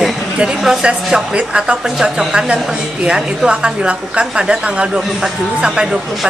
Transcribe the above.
Jadi proses coklit atau pencocokan dan penelitian itu akan dilakukan pada tanggal 24 Juni sampai 24